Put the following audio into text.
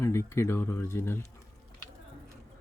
Dickey door original.